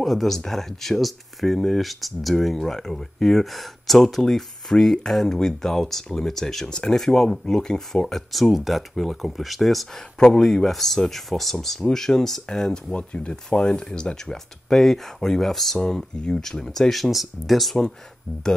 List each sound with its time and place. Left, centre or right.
0.0 s speech: centre
10.1 s speech: centre
14.3 s speech: centre